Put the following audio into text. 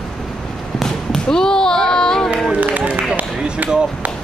うわー。いいシュート。